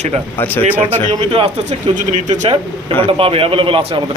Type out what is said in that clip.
সেটা। এই মালটা নিয়মিত আসতেছে, কেউ যদি নিতে চায় এই মালটা পাবে, অ্যাভেলেবল আছে আমাদের।